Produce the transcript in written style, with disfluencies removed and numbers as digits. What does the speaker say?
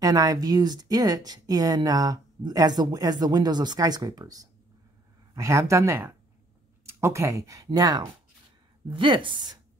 And I've used it in as the windows of skyscrapers. I have done that. Okay, now this.